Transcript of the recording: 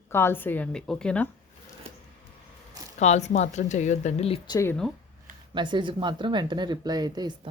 Calls చేయండి, ఓకేనా? Calls మాత్రం చేయొద్దండి, లిఫ్ట్ చేయను. మెసేజ్కి మాత్రం వెంటనే రిప్లై అయితే ఇస్తాను.